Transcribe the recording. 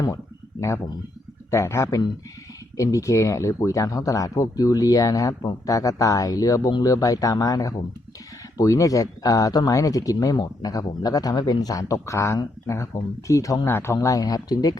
หมดนะครับผมแต่ถ้าเป็น NPK เนี่ยหรือปุ๋ยตามท้องตลาดพวกยูเรียนะครับผมตากระต่ายเรือบงเรือใบตาม้านะครับผม ปุ๋ยเนี่ยจะต้นไม้เนี่ยจะกินไม่หมดนะครับผมแล้วก็ทำให้เป็นสารตกค้างนะครับผมที่ท้องนาท้องไร่นะครับ จึงได้